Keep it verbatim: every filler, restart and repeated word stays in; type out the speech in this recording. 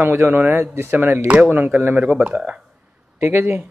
मुझे उन्होंने, जिससे मैंने लिए, उन अंकल ने मेरे को बताया, ठीक है जी।